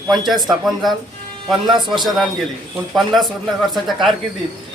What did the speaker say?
पंचायत स्थापन जावन 50 वर्सां जावन गेली, पूण 50 वर्साच्या कारकिर्दीत.